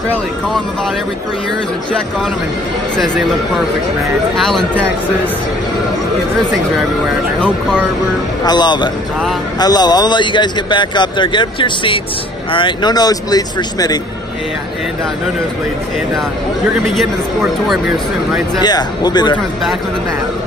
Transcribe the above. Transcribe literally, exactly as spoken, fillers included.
Really, call him about every three years and check on him, and says they look perfect, man. Allen, Texas. Yeah, those things are everywhere, man. Oak Harbor. I love it. Uh, I love it. I'm gonna let you guys get back up there. Get up to your seats. All right. No nosebleeds for Schmitty. Yeah, and uh, no nosebleeds. And uh, you're gonna be getting to the Sportatorium here soon, right, Zach? Yeah, we'll be there. Sportatorium's back on the map.